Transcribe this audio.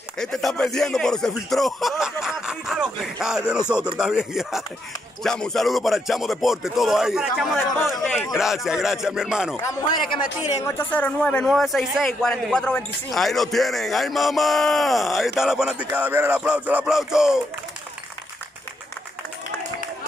Este está perdiendo, pero se filtró. Ah, es de nosotros, está bien. Chamo, un saludo para el Chamo Deporte, todo ahí. Para el Chamo Deporte. Gracias, gracias, mi hermano. Las mujeres que me tiren, 809-966-4425. Ahí lo tienen. ¡Ay, mamá! Ahí está la fanaticada. Viene el aplauso, el aplauso.